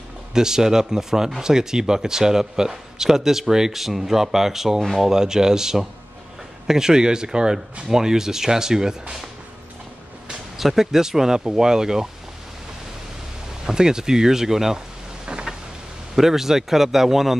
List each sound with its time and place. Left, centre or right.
0.3 s speech: centre
10.6 s speech: centre
13.7 s speech: centre
15.2 s a sound: centre
16.2 s speech: centre